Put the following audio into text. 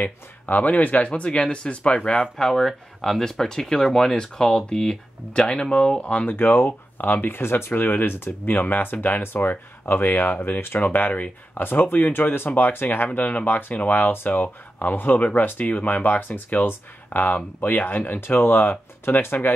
But anyways, guys, once again, this is by RavPower. This particular one is called the Dynamo on the Go, because that's really what it is. It's a, you know, massive dinosaur of an external battery. So hopefully you enjoyed this unboxing. I haven't done an unboxing in a while, so I'm a little bit rusty with my unboxing skills. But yeah, until next time, guys.